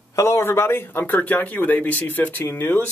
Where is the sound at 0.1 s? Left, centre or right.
Left.